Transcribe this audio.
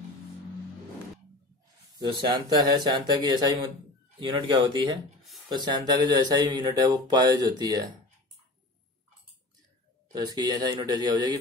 जो श्यानता है, श्यानता की एसआई यूनिट क्या होती है? तो श्यानता की जो एसआई यूनिट है वो पाइज होती है। तो इसकी एसआई यूनिट क्या हो जाएगी?